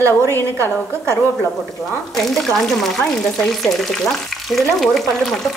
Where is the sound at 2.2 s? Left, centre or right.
Centre.